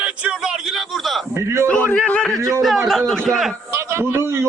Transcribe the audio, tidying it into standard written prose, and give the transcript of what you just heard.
İçiyorlar yine burada. Biliyorum, biliyorum arkadaşlar. Bunun